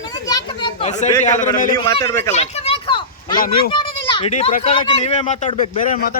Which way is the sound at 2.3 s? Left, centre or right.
Left.